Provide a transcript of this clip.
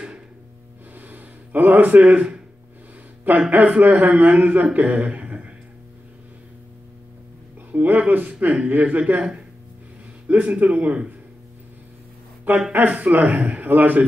Allah says, قَدْ أَفْلَحَ مَنْ زَكَاهَا. Whoever spent, you hear zakat? Listen to the words. قَدْ أَفْلَحَ. Allah says,